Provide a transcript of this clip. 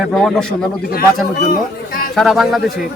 নরসুন্দা নদীকে বাঁচানোর জন্য সারা বাংলাদেশে।